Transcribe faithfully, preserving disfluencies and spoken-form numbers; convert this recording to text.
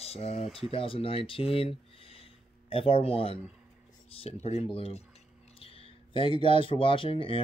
Uh, two thousand nineteen F R one, sitting pretty in blue. Thank you guys for watching, and